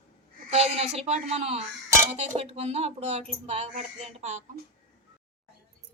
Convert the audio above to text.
ఒక 5 నిమిషాల పాటు మనం మూత అయితే పెట్టుకుందాం. అప్పుడు వాటికి బాగా పడుతుంది అంటే పాకం.